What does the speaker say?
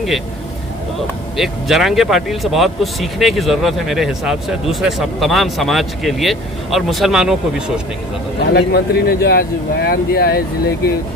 तो एक जरांगे पाटिल से बहुत कुछ सीखने की ज़रूरत है मेरे हिसाब से, दूसरे सब तमाम समाज के लिए और मुसलमानों को भी सोचने की ज़रूरत है। पालक मंत्री ने जो आज बयान दिया है जिले की।